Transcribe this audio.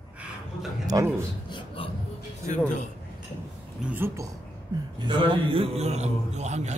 아무것도 했는 게 아니. 없어요. 지금 저 눈썹도 이때까지 요 한 개.